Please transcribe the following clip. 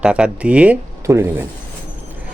টাকা দিয়ে তুলে নেবেন।